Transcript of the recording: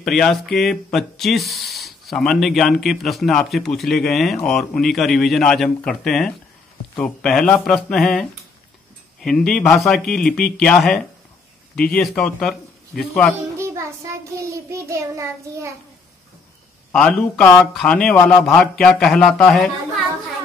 प्रयास के 25 सामान्य ज्ञान के प्रश्न आपसे पूछ लिए गए हैं और उन्हीं का रिवीजन आज हम करते हैं। तो पहला प्रश्न है, हिंदी भाषा की लिपि क्या है? दीजिए इसका उत्तर। जिसको आप हिंदी भाषा की लिपि देवनागरी है। आलू का खाने वाला भाग क्या कहलाता है?